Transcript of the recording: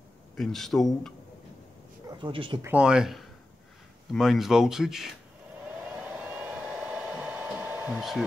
Installed. If I just apply the mains voltage, you can see.